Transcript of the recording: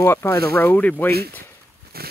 Go up by the road and wait.